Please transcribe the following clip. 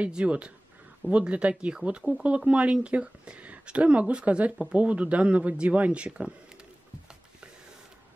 Идет вот для таких вот куколок маленьких. Что я могу сказать по поводу данного диванчика?